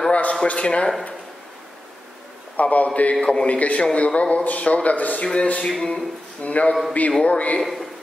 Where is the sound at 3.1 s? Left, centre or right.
Left.